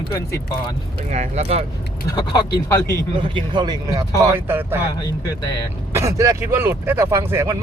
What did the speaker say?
ขึ้น10 ปอนด์ เป็นไง แล้วก็ แล้วก็กินข้าวลิง แล้วก็กินข้าวลิงนะครับท่ออินเตอร์แตก ท่ออินเตอร์แตก ที่แรกคิดว่าหลุด เอ๊ะแต่ฟังเสียงมัน